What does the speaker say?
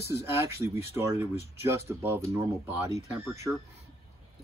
This is actually, we started, it was just above the normal body temperature.